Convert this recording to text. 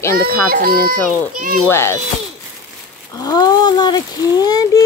In the continental U.S. Oh, a lot of candy.